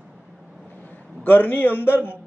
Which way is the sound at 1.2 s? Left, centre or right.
Left.